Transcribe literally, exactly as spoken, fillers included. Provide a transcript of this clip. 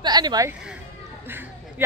But anyway, yeah.